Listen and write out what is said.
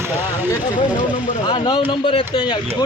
આ 9 નંબર જ અહીંયા.